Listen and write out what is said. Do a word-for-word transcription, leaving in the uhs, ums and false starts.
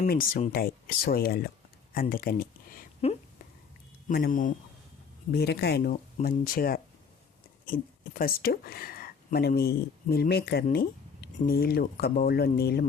Vitamins ఉంటాయి సోయాలో. అందుకని మనము బీరకాయను మంచిగా ఫస్ట్ మనం ఈ మిల్ మేకర్ని నీళ్ళు ఒక బౌల్లో నీళ్ళు.